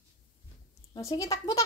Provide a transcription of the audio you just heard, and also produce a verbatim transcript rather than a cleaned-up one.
O, sige, takbo, takbo.